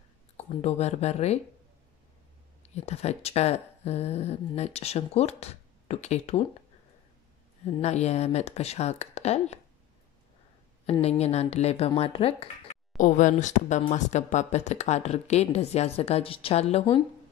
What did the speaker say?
ቁንዶ በርበሬ፣ የተፈጨ ነጭ ሽንኩርት ዱቄቱን እና የመጥበሻ ቅጠል እነኝን አንድ ላይ በማድረግ oven ውስጥ በማስገባበት እቃ አድርጌ እንደዚህ አዘጋጅቻለሁኝ።